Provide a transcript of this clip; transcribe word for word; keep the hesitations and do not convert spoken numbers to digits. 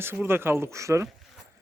Burada kaldı kuşlarım.